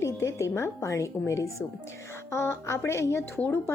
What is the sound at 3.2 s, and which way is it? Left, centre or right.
Speech, left.